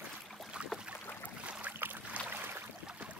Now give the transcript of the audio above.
(no speech)